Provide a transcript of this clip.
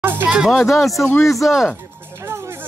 Vai, dança, Luísa!